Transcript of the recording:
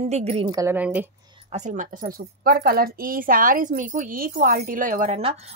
Green colour అండి. అసలు super colours. ఈ శారీస్ మీకు ఈ క్వాలిటీలో ఎవరన్నా